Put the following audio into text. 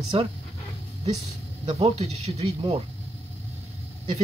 Sensor, the voltage should read more. If